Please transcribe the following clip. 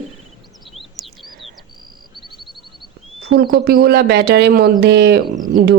ফুলকপিগুলা ব্যাটারের মধ্যে।